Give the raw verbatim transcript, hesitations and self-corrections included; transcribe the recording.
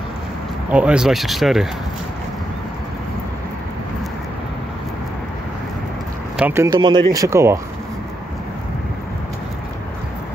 O S dwadzieścia cztery. Tamten to ma największe koła.